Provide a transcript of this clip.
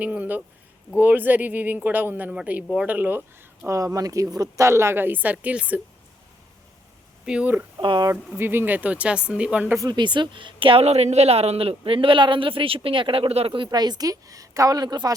ఉందో gold zari weaving కూడా ఉందన్నమాట. ఈ బార్డర్లో మనకి వృత్తాల్లాగా ఈ circles pure weaving అయితే వచ్చేస్తుంది. వండర్ఫుల్ పీసు, కేవలం 2600, 2600 ఫ్రీ షిప్పింగ్. ఎక్కడ కూడా దొరకవు ఈ ప్రైస్కి. కావాలనుకున్న ఫాస్ట్.